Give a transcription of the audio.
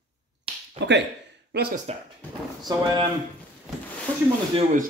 Okay, let's get started. So what you want to do is